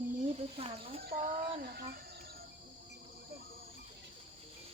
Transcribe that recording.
นี้ไปฝากน้องปอนนะคะ